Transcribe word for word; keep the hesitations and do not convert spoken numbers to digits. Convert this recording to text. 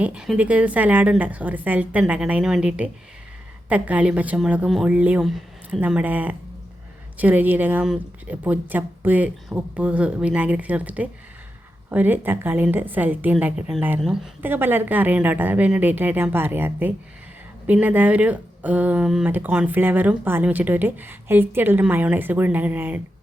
ഇതൊക്കെ ഒരു സലാഡ് ഉണ്ടാ സോറി സലത്ത് ഉണ്ടാക്കണം. അതിന് വേണ്ടിയിട്ട് തക്കാളിയും പച്ചമുളകും ഉള്ളിയും നമ്മുടെ ചെറിയ ജീരകം, ചപ്പ്, ഉപ്പ്, വിനാഗിരി ചേർത്തിട്ട് ഒരു തക്കാളീന്റെ സൽത്തി ഉണ്ടാക്കിയിട്ടുണ്ടായിരുന്നു. ഇതൊക്കെ പലർക്കും അറിയണ്ടാവും കേട്ടോ, അത് പിന്നെ ഡീറ്റെയിൽ ആയിട്ട് ഞാൻ പറയാത്തത്. പിന്നെ അതാ ഒരു മറ്റേ കോൺഫ്ലവറും പാലും വെച്ചിട്ടൊരു ഹെൽത്തി ആയിട്ടുള്ളൊരു മയോണൈസ് കൂടി ഉണ്ടാക്കിയിട്ടുണ്ടായിരുന്നു.